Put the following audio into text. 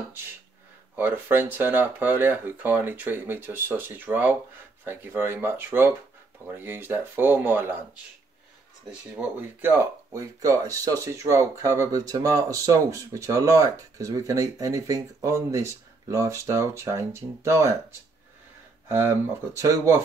Lunch. I had a friend turn up earlier who kindly treated me to a sausage roll. Thank you very much, Rob. I'm going to use that for my lunch. So this is what we've got. We've got a sausage roll covered with tomato sauce, which I like because we can eat anything on this lifestyle changing diet. I've got two waffles.